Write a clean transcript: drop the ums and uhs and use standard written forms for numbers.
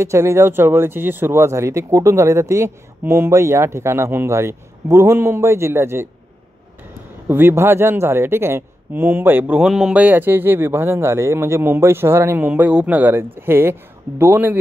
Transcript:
चले जाव चळवळीची जी सुरुवात झाली ती कुठून झाली? तर ती मुंबई या ठिकाणाहून झाली. बृहन्मुंबई जिल्ह्याचे विभाजन झाले. ठीक आहे, मुंबई बृहन्मुंबई याचे जे विभाजन झाले म्हणजे मुंबई शहर आणि मुंबई उपनगर हे दोन.